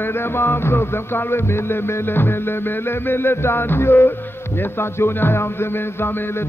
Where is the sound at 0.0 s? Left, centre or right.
Left.